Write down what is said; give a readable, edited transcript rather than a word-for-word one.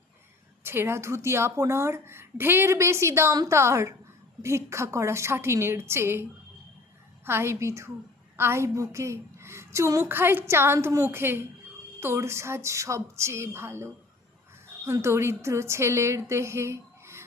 ছেঁড়া ধুতি আপনার ঢের বেশি দাম তার ভিক্ষা করা সাটিনের চেয়ে। আই বিধু আই বুকে, চুমু খায় চাঁদ মুখে, তোর সাজ সবচেয়ে ভালো। দরিদ্র ছেলের দেহে।